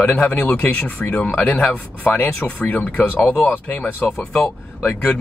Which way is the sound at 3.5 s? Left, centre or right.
Left.